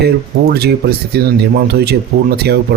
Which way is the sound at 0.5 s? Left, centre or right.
Right.